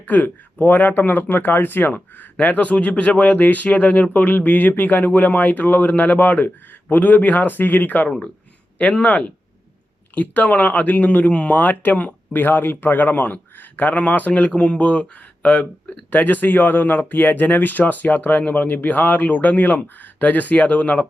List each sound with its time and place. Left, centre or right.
0.1 s speech: left
16.0 s speech: left